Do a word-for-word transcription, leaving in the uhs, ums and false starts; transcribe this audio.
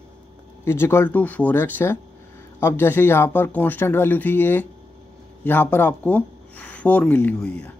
is equal to four x है। अब जैसे यहाँ पर कांस्टेंट वैल्यू थी ए, यहाँ पर आपको फोर मिली हुई है।